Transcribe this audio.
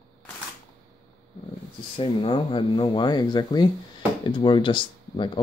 It's the same now. I don't know why exactly. It worked just like